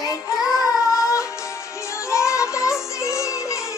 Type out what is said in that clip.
Go. You'll never see me.